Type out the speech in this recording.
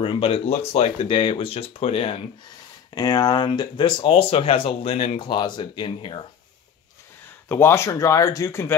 Room, but it looks like the day it was just put in. And this also has a linen closet in here. The washer and dryer do convect.